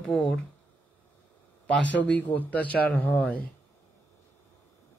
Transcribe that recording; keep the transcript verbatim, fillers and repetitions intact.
ওপর পাশবিক অত্যাচার হয়।